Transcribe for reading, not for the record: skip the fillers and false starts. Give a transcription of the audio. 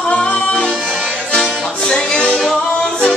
I'm singing once.